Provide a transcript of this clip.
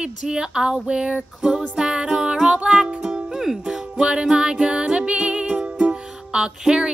Idea. I'll wear clothes that are all black. What am I gonna be? I'll carry